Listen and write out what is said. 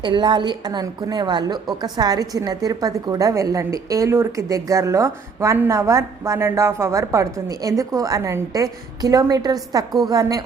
వెళ్ళాలి అని అనుకునే వాళ్ళు ఒకసారి చిన్న తిరుపతి కూడా వెళ్ళండి. ఏలూరుకి దగ్గరలో 1 hour 1.5 hour పడుతుంది. ఎందుకు అని అంటే కిలోమీటర్స్ తక్కువగానే.